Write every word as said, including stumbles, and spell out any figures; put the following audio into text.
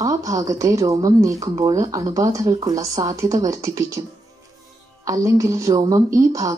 ആ ഭാഗത്തെ രോമം നീക്കുമ്പോൾ അണുബാധകൾക്കുള്ള സാധ്യത വർദ്ധിപ്പിക്കും. അല്ലെങ്കിൽ രോമം ഈ ഭാഗം.